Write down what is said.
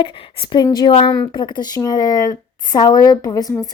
Spędziłam praktycznie cały, powiedzmy.